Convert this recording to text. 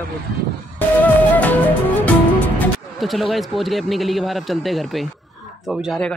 तो चलो गाइस पहुंच गए अपनी गली के बाहर, अब चलते हैं घर पे। तो अभी जा रहे हैं।